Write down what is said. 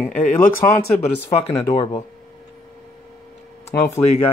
It looks haunted, but it's fucking adorable. Hopefully you guys.